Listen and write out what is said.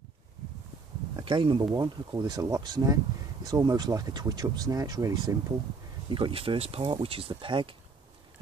Okay, number one, I call this a lock snare. It's almost like a twitch up snare, it's really simple. You've got your first part, which is the peg.